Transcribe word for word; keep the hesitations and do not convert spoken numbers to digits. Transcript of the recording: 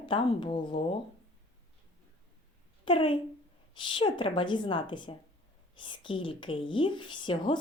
Там було? Три. Що треба дізнатися? Скільки їх всього?